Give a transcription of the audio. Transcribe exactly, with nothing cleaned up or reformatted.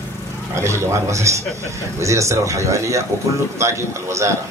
معلش يا جماعة، وزير الثروة الحيوانية وكل طاقم الوزارة.